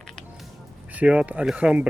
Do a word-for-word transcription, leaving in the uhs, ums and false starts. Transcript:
Seat Alhambra.